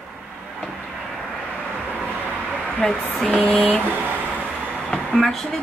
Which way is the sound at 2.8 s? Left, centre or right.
Centre.